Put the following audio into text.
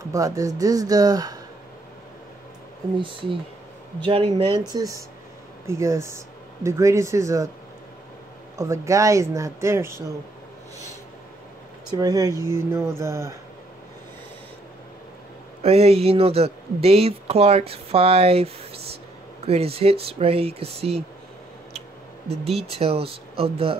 About this. This is the, let me see, Johnny Mantis, because the greatest is of a guy is not there. So see right here, you know the, right here you know the Dave Clark 5's greatest hits. Right here you can see the details of the